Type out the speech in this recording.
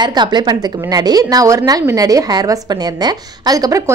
ஹேருக்கு அப்ளை பண்ணுறதுக்கு முன்னாடி நான் ஒரு நாள் முன்னாடியே ஹேர் வாஷ் பண்ணியிருந்தேன். அதுக்கப்புறம்.